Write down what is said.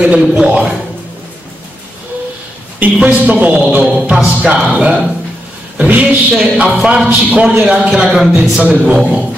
Del cuore. In questo modo Pascal riesce a farci cogliere anche la grandezza dell'uomo.